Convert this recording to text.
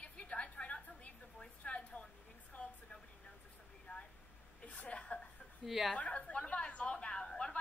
If you die, try not to leave the voice chat until a meeting's called so nobody knows if somebody died. Yeah. Yeah. What if I log out? What if